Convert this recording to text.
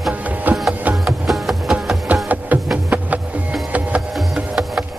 (no speech)